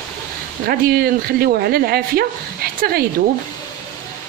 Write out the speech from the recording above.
غادي نخليوه على العافية حتى غيذوب.